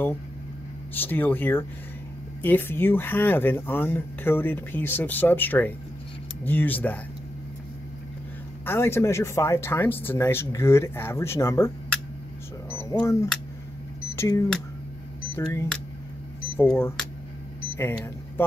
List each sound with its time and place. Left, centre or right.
0.9 s speech: centre
8.6 s speech: centre